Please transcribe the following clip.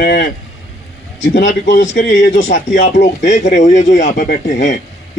जितना भी कोशिश करिए, ये जो साथी आप लोग देख रहे हो, ये जो यहाँ पे बैठे हैं,